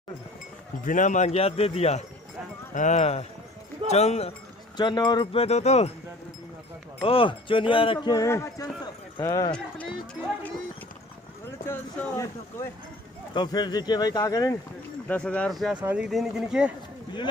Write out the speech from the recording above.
बिना मांगे दे दिया। हाँ चल 9 रुपये दो तो। ओ चोनिया रखे हैं। हाँ तो फिर देखिए भाई क्या करें, 10,000 रुपया सांझ के दिन गिन के।